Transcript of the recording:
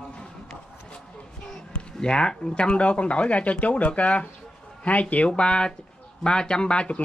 Dạ, 100 đô con đổi ra cho chú được 2 triệu 330.